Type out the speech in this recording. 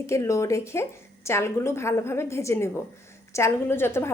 থেকে লো রেখে চালগুলো ভালোভাবে ভেজে নেব। চালগুলো যত